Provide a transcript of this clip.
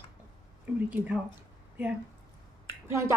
บ่ได้กินข้าวเที่ยง พี่น้องจ๋า